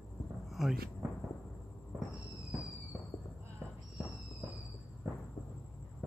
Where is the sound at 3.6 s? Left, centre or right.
Centre.